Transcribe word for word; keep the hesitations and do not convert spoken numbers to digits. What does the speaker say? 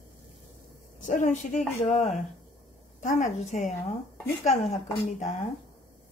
썰은 시래기를 담아주세요. 밑간을 할 겁니다.